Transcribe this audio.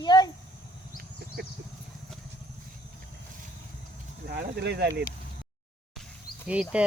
झाडात लय झालीत. हे इथं.